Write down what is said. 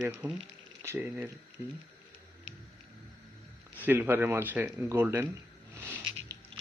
দেখুন চেইনের কি সিলভারের মাঝে গোল্ডেন।